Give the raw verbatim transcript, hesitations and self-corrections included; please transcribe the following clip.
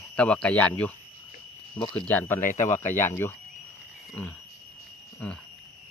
แต่ว่ากะยานอยู่ บ่ขึ้นยานปานใดแต่ว่ากะยานอยู่ อืม อืม